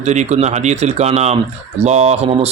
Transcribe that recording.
ഉദ്ധരിക്കുന്ന ഹദീസിൽ കാണാം, അല്ലാഹുമ്മ.